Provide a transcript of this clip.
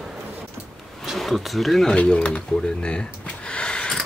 ちょっとずれないようにこれね。